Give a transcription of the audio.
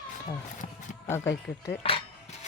ആ കൈക്കിട്ട്.